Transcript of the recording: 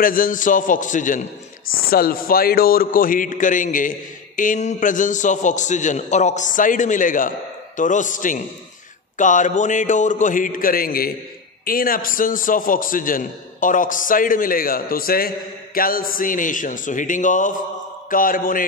presence of oxygen. Sulphide ore को heat करेंगे in presence of oxygen और oxide मिलेगा तो रोस्टिंग। कार्बोनेट ओर को हीट करेंगे in absence of oxygen और ऑक्साइड मिलेगा तो उसे calcination. So heating of carbonate.